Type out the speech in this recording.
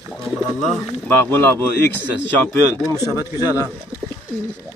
Allah Allah. Bak bunlar bu ikisi şampiyon. Bu musabet güzel ha.